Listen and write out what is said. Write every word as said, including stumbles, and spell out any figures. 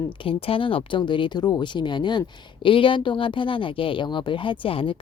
괜찮은 업종들이 들어오시면은 일 년 동안 편안하게 영업을 하지 않을까.